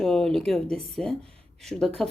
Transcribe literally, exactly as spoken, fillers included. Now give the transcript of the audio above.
Şöyle gövdesi. Şurada